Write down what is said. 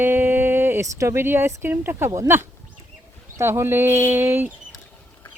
Strawberry আইসক্রিমটা খাবো না, তাহলে।